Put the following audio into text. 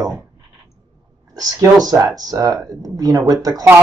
Skill sets, with the cloud.